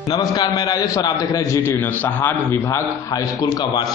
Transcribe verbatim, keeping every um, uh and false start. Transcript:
नमस्कार, मैं राजेश और आप देख रहे हैं G T V news. सहाट विभाग हाई स्कूल का वार्षिक।